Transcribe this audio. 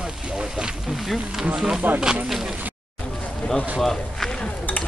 You're welcome. Not far.